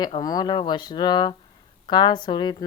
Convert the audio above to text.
अमोल वज्र का सोडीत.